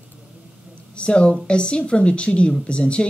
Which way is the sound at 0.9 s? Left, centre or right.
Left.